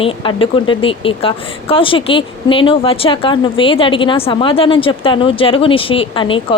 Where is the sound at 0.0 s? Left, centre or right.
Left.